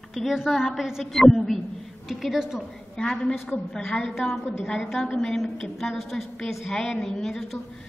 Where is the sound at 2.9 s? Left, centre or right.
Centre.